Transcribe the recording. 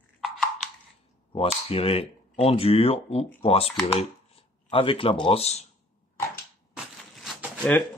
Pour aspirer en dur ou pour aspirer avec la brosse. Et